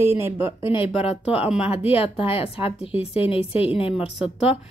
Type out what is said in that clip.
Inay barato ama haddii aad tahay asxaabta xiiseyneysay inay marsato.